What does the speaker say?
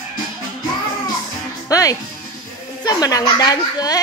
Hoy! Unsa man ang dance, oy?